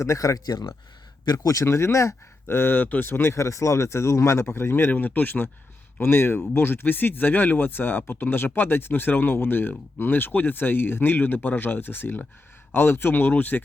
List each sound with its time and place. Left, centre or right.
0.0 s speech: left
1.3 s speech: left
1.6 s speech: left